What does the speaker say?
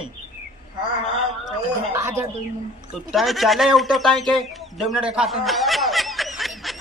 हाँ, हाँ। आ जा 2 मिनट। तो तैं चले उतो तैं के 2 मिनट खाते हैं।